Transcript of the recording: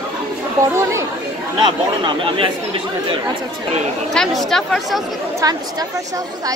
বড় অনেক। না, বড় না, আমি আইসক্রিম বেশি খেতে পারবো। আচ্ছা। Time to stuff ourselves with.